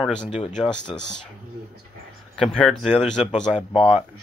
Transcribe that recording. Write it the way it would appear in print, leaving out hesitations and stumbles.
Doesn't do it justice compared to the other Zippos I bought.